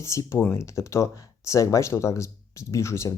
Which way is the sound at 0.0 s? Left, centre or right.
Left.